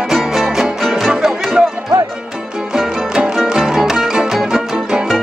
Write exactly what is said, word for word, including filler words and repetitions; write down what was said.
Je peux faire vite là.